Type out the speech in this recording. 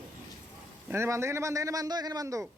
এখানে বান্ধো, এখানে বান্ধো, এখানে বান্ধো, এখানে বান্ধো।